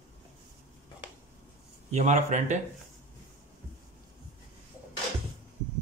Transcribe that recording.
ये हमारा फ्रंट है।